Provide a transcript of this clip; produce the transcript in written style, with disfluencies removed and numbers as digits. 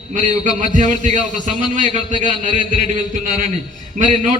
మరి ఒక మధ్యవర్తిగా, ఒక సమన్వయకర్తగా నరేందర్ రెడ్డి వెళ్తున్నారని. మరి.